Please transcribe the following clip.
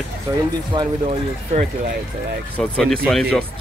So in this one we don't use fertilizer like So this one is just